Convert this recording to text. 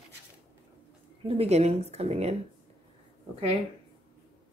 New beginnings coming in, okay?